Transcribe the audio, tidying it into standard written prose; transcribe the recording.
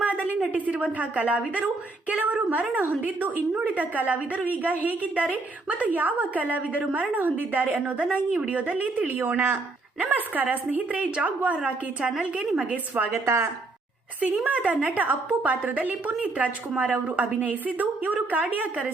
ಸಿನಿಮಾದಲ್ಲಿ ನಟಿಸಿರುವಂತಹ ಕಲಾವಿದರು ಕೆಲವರು ಮರಣ ಹೊಂದಿದ್ದು, ಇನ್ನುಳಿದ ಕಲಾವಿದರು ಈಗ ಹೇಗಿದ್ದಾರೆ ಮತ್ತು ಯಾವ ಕಲಾವಿದರು ಮರಣ ಹೊಂದಿದ್ದಾರೆ ಅನ್ನೋದನ್ನ ಈ ವಿಡಿಯೋದಲ್ಲಿ ತಿಳಿಯೋಣ. ನಮಸ್ಕಾರ ಸ್ನೇಹಿತರೆ, ಜಾಗ್ವಾರ್ ರಾಕಿ ಚಾನೆಲ್ಗೆ ನಿಮಗೆ ಸ್ವಾಗತ. ಸಿನಿಮಾದ ನಟ ಅಪ್ಪು ಪಾತ್ರದಲ್ಲಿ ಪುನೀತ್ ರಾಜ್ಕುಮಾರ್ ಅವರು ಅಭಿನಯಿಸಿದ್ದು, ಇವರು ಕಾರ್ಡಿಯಾಕ್.